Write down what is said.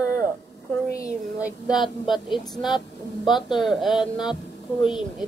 Cream like that, but it's not butter and not cream.